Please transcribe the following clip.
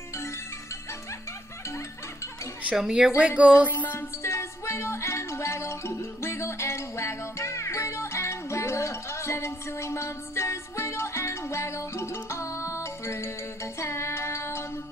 Show me your wiggles. Seven silly monsters wiggle and waggle, wiggle and waggle, wiggle and waggle. Seven silly monsters wiggle and waggle all through the town.